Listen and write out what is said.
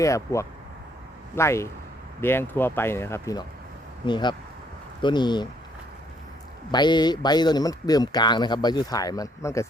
พวก ไล่ แดงทั่วไปนะครับ พี่น้อง นี่ครับ ตัวนี้ ใบตัวนี้มันเริ่มกลางนะครับ ใบสุดท้ายมันก็